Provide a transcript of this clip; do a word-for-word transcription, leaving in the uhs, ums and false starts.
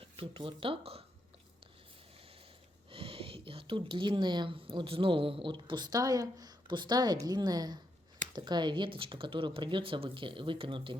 Тут вот так. А тут длинная, вот знову, вот пустая, пустая длинная такая веточка, которую придется выки- выкинуть.